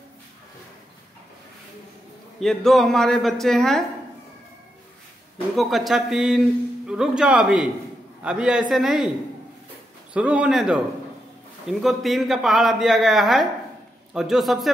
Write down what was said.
ये दो हमारे बच्चे हैं, इनको कक्षा 3, रुक जाओ अभी अभी ऐसे नहीं, शुरू होने दो। इनको 3 का पहाड़ा दिया गया है और जो सबसे।